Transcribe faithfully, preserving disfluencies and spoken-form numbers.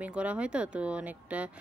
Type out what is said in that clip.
করা হয় তো তো অনেকটা।